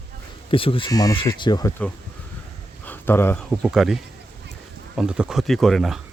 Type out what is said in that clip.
কিছু কিছু মানুষের চেয়ে হয়তো তারা উপকারী, অন্তত ক্ষতি করে না।